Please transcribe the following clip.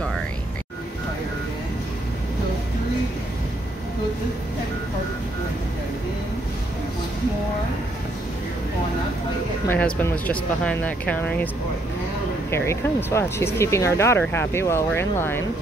Sorry. My husband was just behind that counter. Here he comes. Watch. He's keeping our daughter happy while we're in line.